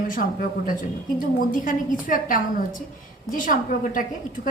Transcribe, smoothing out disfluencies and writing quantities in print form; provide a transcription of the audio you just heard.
সম্পর্কটার জন্য, কিন্তু মধ্যিখানে কিছু একটা এমন হচ্ছে যে সম্পর্কটাকে একটুখানি।